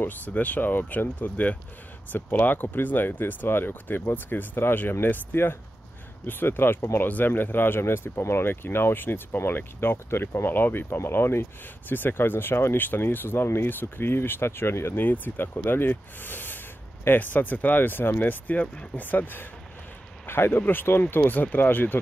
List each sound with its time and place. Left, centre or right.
0.0 s speech: left
15.0 s speech: left